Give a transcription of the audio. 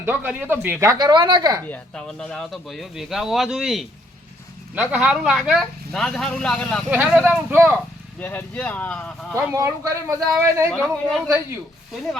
ધંધો કરીએ તો ભેગા કરવાના કે? બે હતાવનના દાડા તો ભાઈઓ ભેગા હોવા જોઈએ. નકર સારું લાગે? ના જ સારું લાગે. તો હેડો તાર ઉઠો. બે હેડજે, હા. કોઈ મોડું કરી મજા આવે નહીં, ઘણું મોડું થઈ ગયું. કોઈને.